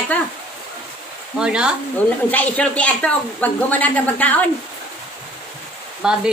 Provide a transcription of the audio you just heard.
Ato. Ono? Unsa isulti ato pag gumana ka pagkaon? Babi.